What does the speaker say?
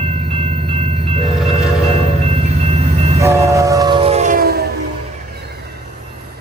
(no speech)